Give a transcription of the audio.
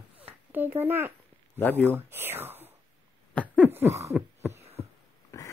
Okay, good night. Love you.